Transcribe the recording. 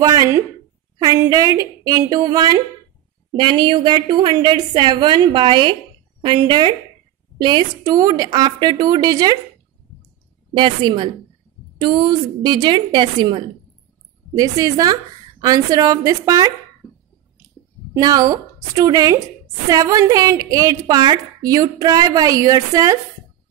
100 into 1, then you get 207 by 100. Place 2 after 2 digit decimal, 2 digit decimal. This is the answer of this part. Now students, 7th and 8th part you try by yourself.